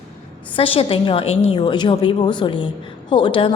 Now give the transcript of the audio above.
18သိန်းကျော်အင်ကြီးကိုအလျော်ပေးဖို့ဆိုလျင်ဟိုအတန်း